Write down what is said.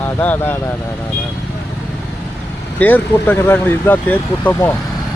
அடா அடா அடா அடா அடா. தேர் கூட்டங்கிறாங்களே, இதுதான் தேர் கூட்டமோ?